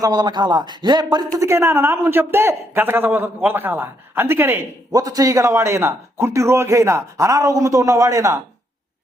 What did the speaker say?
వదలకాల. ఏ పరిస్థితికైనా ఆయన నామం చెప్తే గజగజ వదలకాల. అందుకని ఉత చేయగలవాడైనా, కుంటి రోగి అయినా, అనారోగ్యంతో ఉన్నవాడైనా.